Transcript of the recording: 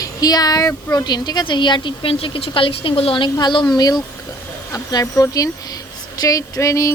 Hair protein, ঠিক আছে, hair ট্রিটমেন্টের কিছু কালেকশন, এগুলো অনেক ভালো। মিল্ক আপনার protein straight training.